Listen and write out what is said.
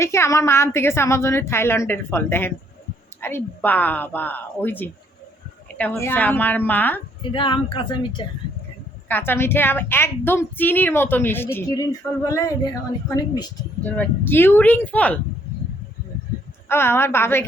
দেখি আমার মা আনতে গেছে আমার জন্য থাইল্যান্ডের ফল, দেখেন। আরে বাবা, ওই যে এটা হচ্ছে আমার মা। এটা আম কাঁচা মিঠা। কাঁচা মিঠে আম, একদম চিনির মতো মিষ্টি। কিউরিন ফল বলে, এটা অনেক অনেক মিষ্টি। কিউরিং ফল। আমার বাবা।